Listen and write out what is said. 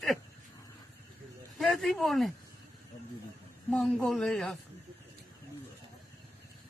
এ জীবনে মঙ্গলে আসু।